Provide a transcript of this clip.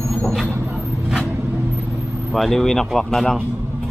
Bali, winakwak na lang.